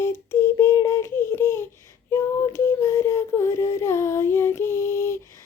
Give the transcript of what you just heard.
ಎತ್ತಿ ಬೆಳಗಿರೆ ಯೋಗಿವರ ಗುರುರಾಯಗೆ.